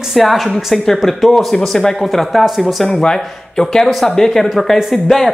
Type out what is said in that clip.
Você acha, o que você interpretou, se você vai contratar, se você não vai. Eu quero saber, quero trocar essa ideia.